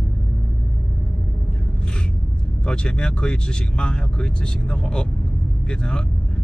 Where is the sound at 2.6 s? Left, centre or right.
Centre.